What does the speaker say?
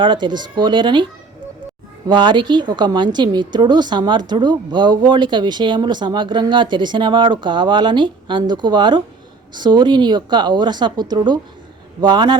తెలుసుకోలేరని, వారికి ఒక మంచి మిత్రుడు, సమర్థుడు, భౌగోళిక విషయములు సమగ్రంగా తెలిసినవాడు కావాలని, అందుకు వారు సూర్యుని యొక్క ఔరసపుత్రుడు వానర.